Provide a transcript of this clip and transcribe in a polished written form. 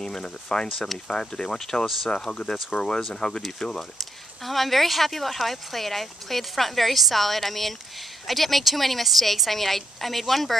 And a fine 75 today. Why don't you tell us how good that score was and how good do you feel about it? I'm very happy about how I played. I played the front very solid. I mean, I didn't make too many mistakes. I mean, I made one birdie.